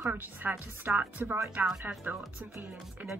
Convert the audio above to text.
Encourages her to start to write down her thoughts and feelings in a